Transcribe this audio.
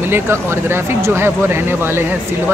मिलेगा और ग्राफिक जो है वो रहने वाले हैं सिल्वर।